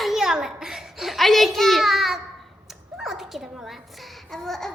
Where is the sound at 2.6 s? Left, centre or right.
Centre.